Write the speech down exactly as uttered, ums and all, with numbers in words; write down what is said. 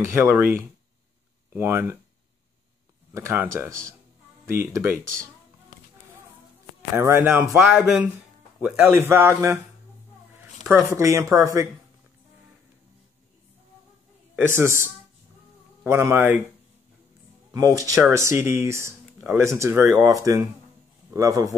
Hillary won the contest, the debate. And right now I'm vibing with Ellie Wagner, Perfectly Imperfect. This is one of my most cherished C Ds. I listen to it very often. Love her voice.